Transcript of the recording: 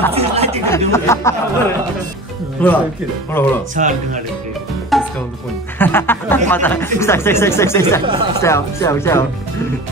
ほらほらほら。 Discount point。また来た来た来た来た来た来た来たよ来たよ来たよ。